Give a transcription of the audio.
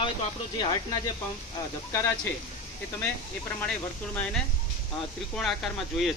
આવે તો આપણો જે હાર્ટના જે પંપ ધબકારા છે એ તમે એ પ્રમાણે વર્તુળમાં એને ત્રિકોણ આકારમાં જોઈએ.